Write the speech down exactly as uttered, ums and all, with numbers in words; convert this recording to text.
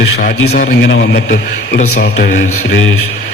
Shaji sir ഇങ്ങനെ വന്നിട്ട് വളരെ സോഫ്റ്റ്, സുരേഷ്.